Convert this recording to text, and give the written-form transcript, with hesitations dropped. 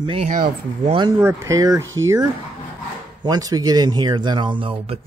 May have one repair here. Once we get in here, then I'll know. But